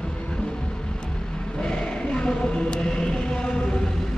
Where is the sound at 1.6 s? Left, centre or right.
Centre.